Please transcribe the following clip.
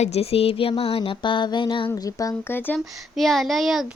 सेव्यमानपावनाङ्घ्रिपङ्कजं व्यालय।